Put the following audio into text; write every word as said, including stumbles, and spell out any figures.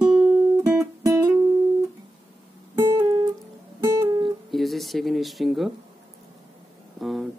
यो चाहिँ सेकेन्ड स्ट्रिङको।